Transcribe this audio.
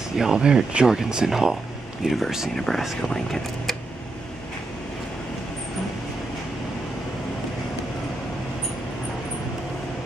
The elevator at Jorgensen Hall, University of Nebraska-Lincoln.